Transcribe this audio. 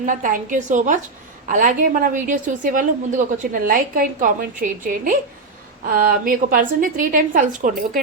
Thank you so much. అలాగే మన videos చూసే వాళ్ళు ముందుగా ఒక చిన్న like and comment share చేయండి. మీ యొక్క పర్సన్ని 3 టైమ్స్ తలుచుకోండి, ఓకే.